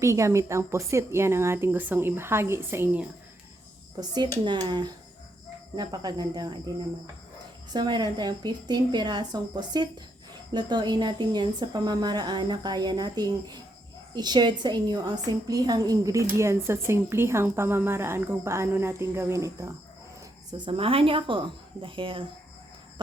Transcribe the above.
Gamit ang pusit. Yan ang ating gustong ibahagi sa inyo. Pusit na napakaganda nga din naman. So, mayroon tayong 15 pirasong pusit. Lutuin natin yan sa pamamaraan na kaya nating i-share sa inyo ang simplihang ingredients at simplihang pamamaraan kung paano natin gawin ito. So, samahan niyo ako dahil